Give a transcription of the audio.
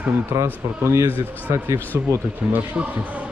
Транспорт, он ездит, кстати, и в субботу эти маршрутки.